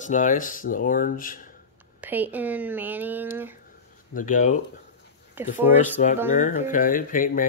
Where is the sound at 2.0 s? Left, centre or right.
Centre.